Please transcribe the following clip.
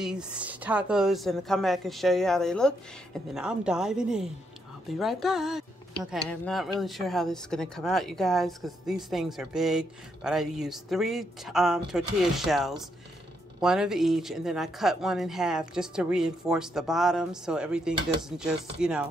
These tacos and come back and show you how they look, and then I'm diving in. I'll be right back. Okay, I'm not really sure how this is going to come out, you guys, because these things are big, but I used three tortilla shells, one of each, and then I cut one in half just to reinforce the bottom so everything doesn't just,